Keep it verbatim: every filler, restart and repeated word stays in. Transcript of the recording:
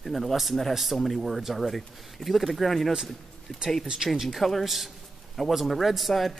Isn't that a lesson that has so many words already? If you look at the ground, you notice that the, the tape is changing colors. I was on the red side.